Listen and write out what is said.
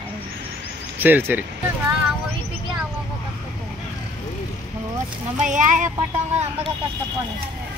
சரி சரி. அவங்க வீட்டுக்கே அவங்கவுங்க கஷ்டப்படுவாங்க. நம்ம ஏழைப்பட்டவங்க நம்ம தான் கஷ்டப்படணும்.